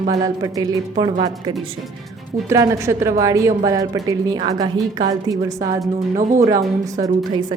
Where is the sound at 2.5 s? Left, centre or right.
Centre.